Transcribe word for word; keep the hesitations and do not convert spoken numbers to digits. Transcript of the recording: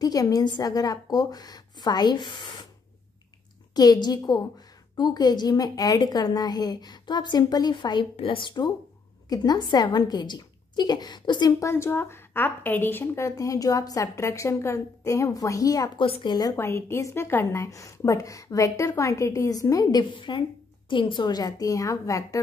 ठीक है, मीन्स अगर आपको फाइव के जी को टू के जी में ऐड करना है तो आप simply five plus two कितना, सेवन के जी। ठीक है, तो सिंपल जो आप एडिशन करते हैं, जो आप सब्ट्रैक्शन करते हैं, वही आपको स्केलर क्वांटिटीज़ में करना है। But vector quantities में डिफरेंट थिंग्स हो जाती है। यहाँ वेक्टर।